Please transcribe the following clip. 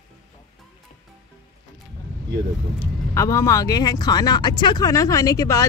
ये देखो। अब हम आ गए हैं खाना, अच्छा खाना खाने के बाद।